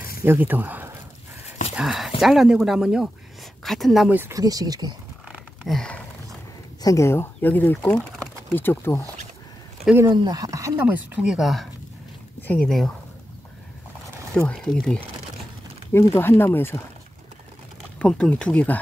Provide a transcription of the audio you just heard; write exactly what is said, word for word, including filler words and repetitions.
여기도 다 잘라내고 나면요, 같은 나무에서 두 개씩 이렇게, 예, 생겨요. 여기도 있고 이쪽도, 여기는 한 나무에서 두 개가 생기네요. 또 여기도, 여기도 한 나무에서 봄둥이 두 개가.